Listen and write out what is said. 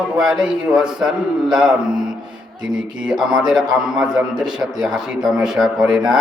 আলাইহি ওয়াসাল্লাম তিনি কি আমাদের আম্মা জানদের সাথে হাসি তামাশা করে না?